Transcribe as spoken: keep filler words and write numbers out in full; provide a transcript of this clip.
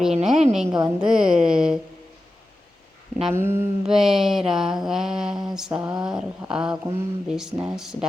அப்படின்னு நீங்கள் வந்து நம்பராக சார் ஆகும் பிஸ்னஸ்.